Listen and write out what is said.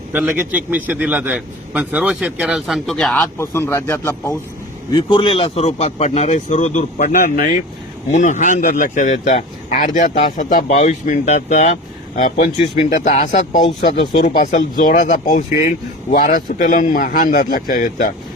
तर लगेच एक मेसेज दिला जाईल. पण सर्व शेतकऱ्याला सांगतो की आजपासून राज्यातला पाऊस विखुरलेला स्वरूपात पडणार आहे, सर्वदूर पडणार नाही. म्हणून हा अंदाज लक्षात घ्यायचा. अर्ध्या तासाचा, 22 मिनिटाचा, 25 मिनिटाचा असाच पावसाचं स्वरूप असेल, जोराचा पाऊस येईल, वारा सुटेल, हा अंदाज लक्षात घ्यायचा.